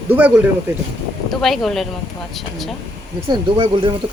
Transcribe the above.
Dubai গোল্ডের মতো এটা। দুবাই গোল্ডের মতো, আচ্ছা আচ্ছা। দেখছেন, দুবাই গোল্ডের মতো।